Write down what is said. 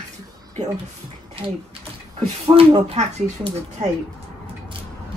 Get all the fucking tape. Because find your packs these things with tape.